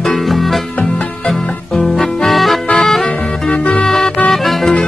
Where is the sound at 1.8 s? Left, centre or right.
Centre.